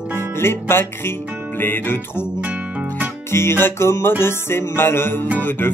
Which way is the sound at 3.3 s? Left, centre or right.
Left.